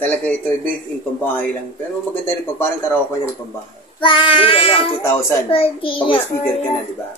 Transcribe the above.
Talaga ito ay built-in pambahay lang. Pero maganda rin pag parang karaoke na rin pambahay. Mura lang, 2,000. Pag may speaker ka na, di ba?